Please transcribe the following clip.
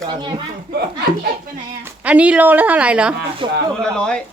เป็นไงบ้างอ่ะพี่เอกไปไหนอ่ะ อันนี้โลละเท่าไหร่เหรอ โลละ100